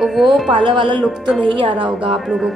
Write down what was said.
वो पार्लर वाला लुक तो नहीं आ रहा होगा आप लोगों।